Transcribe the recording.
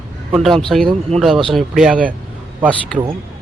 1ஆம் சங்கீதம் 3ஆவது வசனம் இப்படியாக வாசிக்கிறோம்.